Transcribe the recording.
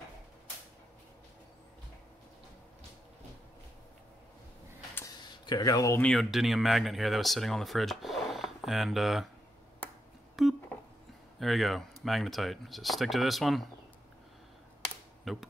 Okay, I got a little neodymium magnet here that was sitting on the fridge, and boop, there you go, magnetite. Does it stick to this one? Nope.